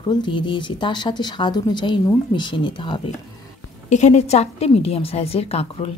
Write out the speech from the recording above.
দিয়ে দিয়েছি, তার সাথে স্বাদ অনুযায়ী নুন মিশিয়ে নিতে হবে। এখানে 4টে মিডিয়াম সাইজের কাঁকরোল।